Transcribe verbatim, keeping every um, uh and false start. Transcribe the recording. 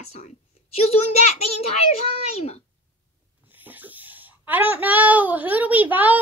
Time. She was doing that the entire time. I don't know. Who do we vote?